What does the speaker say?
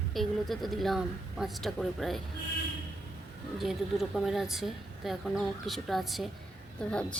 এগুলোতে তো দিলাম 5টা করে প্রায়, যেহেতু দু রকমের আছে, তো এখনও কিছুটা আছে, তো ভাবছি।